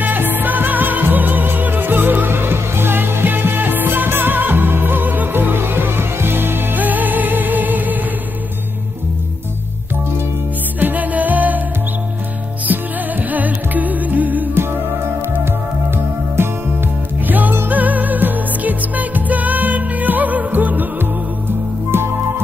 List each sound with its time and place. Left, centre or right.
0.0 s music: right
10.8 s music: right
12.7 s music: right
17.3 s music: right